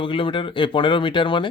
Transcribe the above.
Kilometre, এই 15 metre মানে।